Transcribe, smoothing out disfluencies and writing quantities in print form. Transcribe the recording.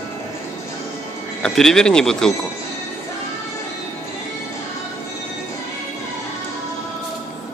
А переверни бутылку.